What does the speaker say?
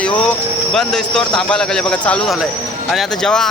हो बंद होईस्तोवर थांबा लागले. बघा, चालू झालंय आणि आता जेव्हा.